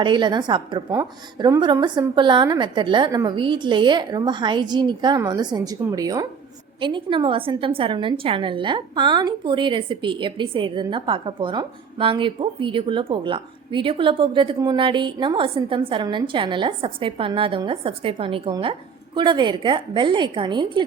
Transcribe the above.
கடையில் தான் சாப்பிட்ருப்போம். ரொம்ப ரொம்ப சிம்பிளான மெத்தடில் நம்ம வீட்டிலையே ரொம்ப ஹைஜீனிக்காக நம்ம வந்து செஞ்சுக்க முடியும். இன்றைக்கி நம்ம வசந்தம் சரவணன் சேனலில் பானிபூரி ரெசிபி எப்படி செய்கிறதுன்னு தான் பார்க்க போகிறோம். வாங்க இப்போது வீடியோக்குள்ளே போகலாம். வீடியோக்குள்ளே போகிறதுக்கு முன்னாடி நம்ம வசந்தம் சரவணன் சேனலை சப்ஸ்கிரைப் பண்ணாதவங்க சப்ஸ்கிரைப் பண்ணிக்கோங்க. கூடவே இருக்க பெல் ஐக்கானையும் கிளிக்.